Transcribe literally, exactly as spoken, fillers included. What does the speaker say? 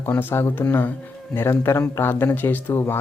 కొనసాగుతున్న నిరంతరం ప్రార్థన చేస్తూ.